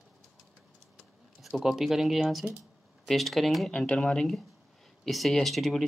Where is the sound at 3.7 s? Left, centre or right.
Centre.